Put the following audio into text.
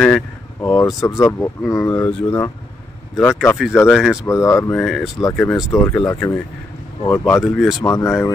हैं और सब्ज़ा जो ना दरख्त काफ़ी ज़्यादा हैं इस बाज़ार में, इस इलाके में, इस दौर के इलाके में, और बादल भी आसमान में आए हुए।